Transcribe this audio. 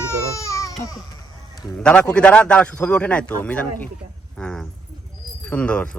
দাঁড়া খুকি, দাঁড়া দাঁড়া, ছবি ওঠে নাই তো মিজান কি? হ্যাঁ, সুন্দর।